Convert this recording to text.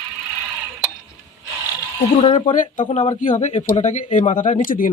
উপরে উঠানোর পরে তখন আবার কি হবে, এই ফোল্ডারটাকে এই মাথাটা নিচের দিকে।